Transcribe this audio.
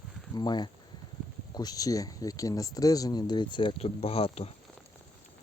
Ми кущі, які не стрижені, дивіться, як тут багато.